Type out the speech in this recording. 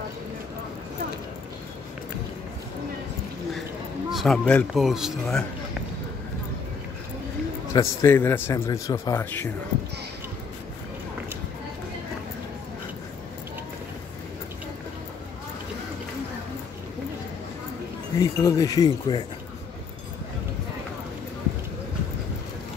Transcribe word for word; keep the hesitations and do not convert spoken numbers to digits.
Insomma, bel posto, eh. Trastevere ha sempre il suo fascino. Vicolo dei Cinque.